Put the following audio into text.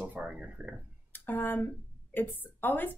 So far in your career? It's always